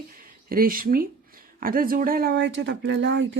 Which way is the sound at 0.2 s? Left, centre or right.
Right.